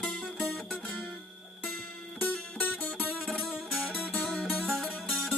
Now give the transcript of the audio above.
(no speech)